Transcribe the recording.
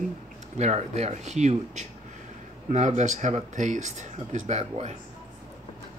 They are huge. Now let's have a taste of this bad boy.